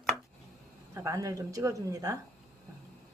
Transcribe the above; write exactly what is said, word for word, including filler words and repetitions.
자, 마늘 좀 찍어줍니다.